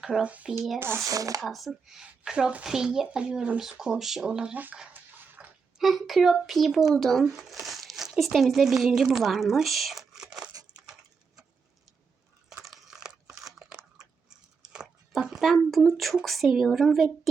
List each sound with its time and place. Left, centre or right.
0.0 s speech: centre
0.3 s speech: centre
0.8 s speech: right
1.0 s speech: right
1.4 s speech: centre
5.4 s a sound: centre
5.8 s a child's voice: centre
7.6 s crumpling: centre
8.2 s a woman's voice: centre
12.6 s a sound: centre
16.0 s a child's voice: centre